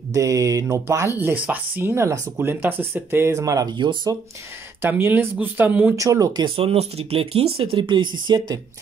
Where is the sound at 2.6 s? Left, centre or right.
Right.